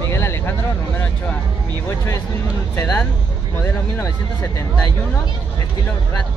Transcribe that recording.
Miguel Alejandro Romero Ochoa. Mi bocho es un sedán modelo 1971, estilo Rat.